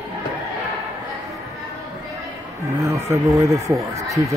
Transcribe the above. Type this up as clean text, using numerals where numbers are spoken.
Now February the 4th,